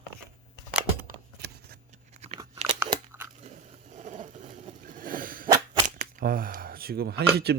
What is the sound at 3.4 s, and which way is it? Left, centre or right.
Vehicle, right.